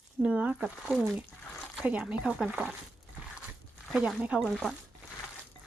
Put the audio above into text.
เนื้อกับกุ้งเนี่ยขยำให้เข้ากันก่อน ขยำให้เข้ากันก่อน